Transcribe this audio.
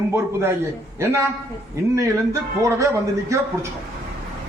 பொறுப்பு தாயே. என்ன இன்னையிலிருந்து கூடவே வந்து நிக்கிற, புடிச்சுக்கோ.